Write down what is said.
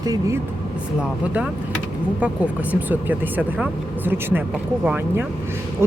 Від Злагода. Упаковка 750 грам, зручне пакування.